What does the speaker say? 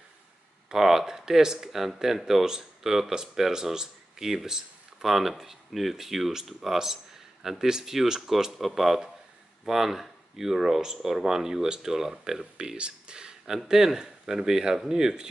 part desk, and then those Toyota's persons gives one new fuse to us, and this fuse cost about €1 or $1 US per piece. And then when we have new